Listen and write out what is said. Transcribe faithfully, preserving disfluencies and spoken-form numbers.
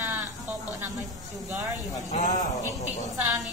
Coco na may sugar, yung Ah, oo, hindi kung saan.